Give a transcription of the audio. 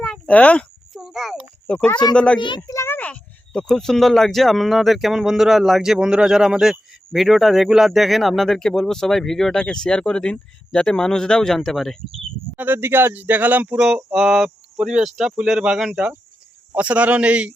হ্যাঁ, তো খুব সুন্দর লাগছে। তো খুব সুন্দর লাগছে। আপনাদের কেমন বন্ধুরা লাগছে? বন্ধুরা যারা আমাদের ভিডিওটা রেগুলার দেখেন, আপনাদেরকে বলবো সবাই ভিডিওটাকে শেয়ার করে দিন, যাতে মানুষরাও জানতে পারে। আপনাদের দিকে আজ দেখালাম পুরো পরিবেশটা, ফুলের বাগানটা অসাধারণ। এই।